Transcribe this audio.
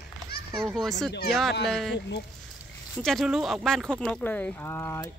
โอ้โห สุดยอดเลย โคกนก มันจะทะลุออกบ้านโคกนกเลย